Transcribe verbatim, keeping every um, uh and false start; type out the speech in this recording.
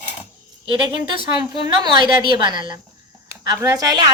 এটা কিন্তু সম্পূর্ণ ময়দা দিয়ে বানালাম। আপনারা চাইলে।